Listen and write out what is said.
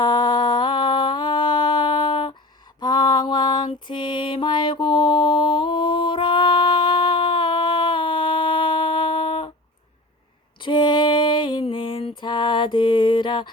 방황치 말고라. 죄 있는 자들아.